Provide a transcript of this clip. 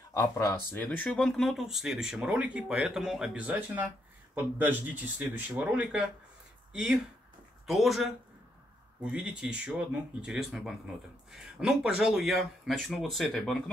А про следующую банкноту в следующем ролике, поэтому обязательно подождите следующего ролика и тоже увидите еще одну интересную банкноту. Ну, пожалуй, я начну вот с этой банкноты.